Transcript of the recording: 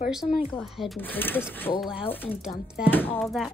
First, I'm gonna go ahead and take this bowl out and dump all that